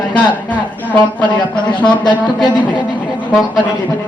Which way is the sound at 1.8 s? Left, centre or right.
Left.